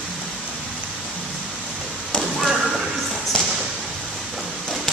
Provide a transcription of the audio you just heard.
Where is it?